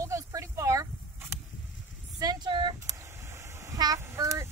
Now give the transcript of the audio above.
Goes pretty far. Center, half vert.